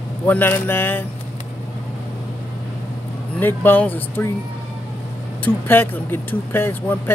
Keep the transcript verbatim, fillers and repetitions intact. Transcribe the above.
one ninety-nine. Neck bones is three, two packs. I'm getting two packs, one pack.